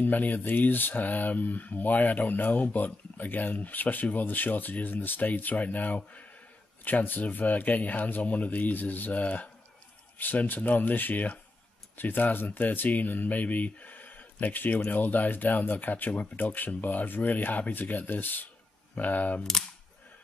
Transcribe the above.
Many of these. Why, I don't know, but again, especially with all the shortages in the States right now, the chances of getting your hands on one of these is slim to none this year, 2013, and maybe next year when it all dies down they'll catch up with production. But I was really happy to get this.